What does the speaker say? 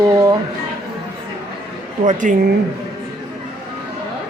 ตัวจริง